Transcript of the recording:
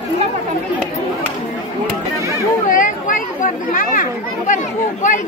பூ கோயிலுக்கு போறது மாமா, பூ கோயிலுக்கு.